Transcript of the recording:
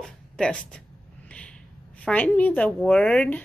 Test. Find me the word.